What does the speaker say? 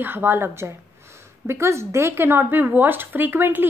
हवा लग जाए, because they can not be washed frequently.